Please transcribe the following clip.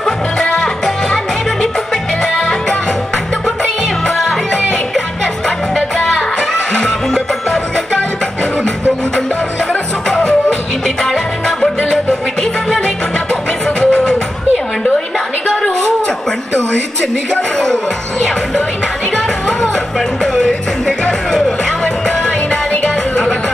గుడ్డులాగా నేను నిప్పు పెట్టెలాగా అంటుకుంటే ఇవాళే కాకస్ పండగ. నా గుండె పట్టాలు ఎక్కాయి పట్టీలు, నీ కొంగు జెండాలు ఎగరేసుకో. ఇంటి తాళాలు నా బొడ్డులో దొప్పి టీజర్లు లేకుండా బొమ్మేసుకో. ఏమండోయ్ నానిగారు? చెప్పండోయ్ చెన్ని గారు. ఏమండోయ్ నానిగారు? చెప్పండోయ్ చిన్ని గారు. ఏమండోయ్ నానిగారు?